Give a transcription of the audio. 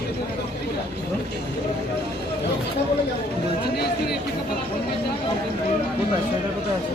কোথায়? কোথায় আছে?